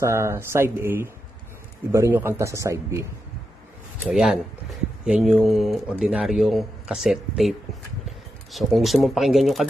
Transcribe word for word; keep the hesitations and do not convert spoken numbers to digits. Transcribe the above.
Sa side A, iba rin yung kanta sa side B. So, yan. Yan yung ordinaryong cassette tape. So, kung gusto mong pakinggan yung kabila,